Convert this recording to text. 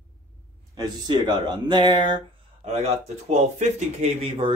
As you see, I got it on there. And I got the 1250 kV version.